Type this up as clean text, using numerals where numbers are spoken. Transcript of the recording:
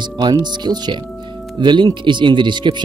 On Skillshare. The link is in the description.